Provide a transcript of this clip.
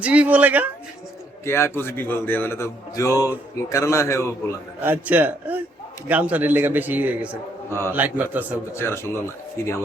भी बोलेगा। क्या कुछ भी बोल दिया मैंने तो, जो करना है वो बोला मैंने। আচ্ছা, গামছাটির লেগা বেশি হয়ে গেছে। হ্যাঁ। লাইট মারতেছে। চেহারা সুন্দর না ফিরে।